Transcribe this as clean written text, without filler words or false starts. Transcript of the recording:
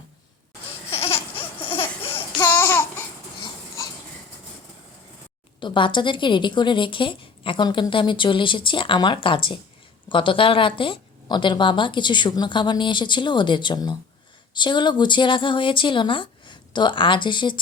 তো বাচ্চাদেরকে রেডি করে রেখে এখন কিন্তু আমি চলে এসেছি আমার কাজে। গতকাল রাতে ওদের বাবা কিছু শুকনো খাবার নিয়ে এসেছিল ওদের জন্য, সেগুলো গুছিয়ে রাখা হয়েছিল না, তো আজ এসেছি।